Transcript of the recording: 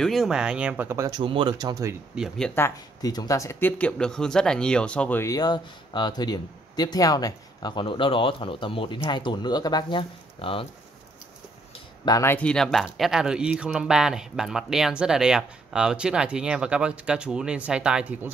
Nếu như mà anh em và các bác các chú mua được trong thời điểm hiện tại thì chúng ta sẽ tiết kiệm được hơn rất là nhiều so với thời điểm tiếp theo này, khoảng độ đâu đó khoảng độ tầm 1 đến 2 tuần nữa các bác nhé. Đó. Bản này thì là bản SARI 053 này, bản mặt đen rất là đẹp. Chiếc này thì anh em và các bác các chú nên xay tay thì cũng.